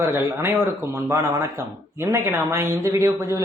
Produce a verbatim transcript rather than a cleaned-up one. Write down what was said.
அவர்கள் அனைவருக்கும் அன்பான வணக்கம். இன்னைக்கு நாம இந்த வீடியோ பதிவில்.